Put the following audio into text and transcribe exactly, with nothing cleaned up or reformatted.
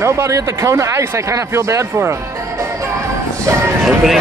Nobody at the Kona Ice. I kind of feel bad for him. Opening.